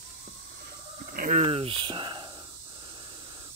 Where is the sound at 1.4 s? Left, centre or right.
Right.